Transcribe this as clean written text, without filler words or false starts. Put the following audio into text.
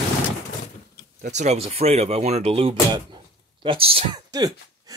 That's what I was afraid of. I wanted to lube that. That's, dude.